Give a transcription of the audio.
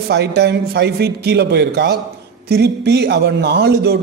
5 feet கீழே போயிருக்கா. திருப்பி அவள் 4.